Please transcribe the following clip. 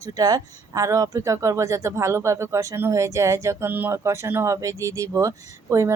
কিছুটা আরও অপেক্ষা করবো যাতে ভালোভাবে কষানো হয়ে যায়। যখন কষানো হবে দিয়ে দিব পরিমাণ।